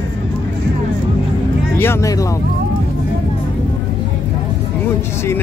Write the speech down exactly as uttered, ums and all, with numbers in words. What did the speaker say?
Ja, Nederland. Moet je zien.